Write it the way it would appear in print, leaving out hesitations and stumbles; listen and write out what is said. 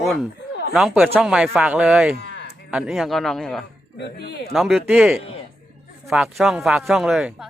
คุณน้องเปิดช่องใหม่ฝากเลย อันนี้ยังก็น้องนี่ยังก็ น้องบิวตี้ ฝากช่องฝากช่องเลย